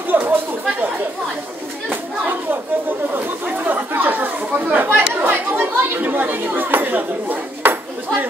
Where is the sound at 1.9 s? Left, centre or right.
Right.